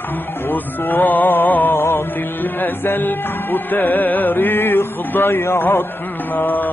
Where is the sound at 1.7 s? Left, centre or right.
Left.